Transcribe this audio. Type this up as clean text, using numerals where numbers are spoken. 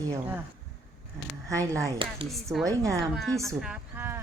ยว ไฮไลท์ที่สวยงามที่สุด